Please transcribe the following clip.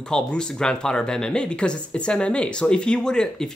Call Bruce the grandfather of MMA because it's MMA. So if you would